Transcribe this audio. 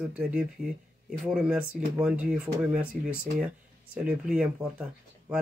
Sur tes deux pieds. Il faut remercier le bon Dieu, il faut remercier le Seigneur. C'est le plus important.